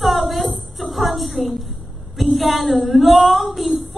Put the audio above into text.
Service to country began long before.